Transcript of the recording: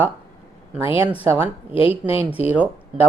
97890.